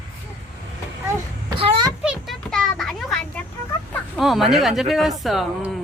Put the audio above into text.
바로 앞에 있었다. 마녀가 안 잡혀갔다. 어, 마녀가 안 잡혀갔어. 응.